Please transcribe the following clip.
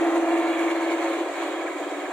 (no speech)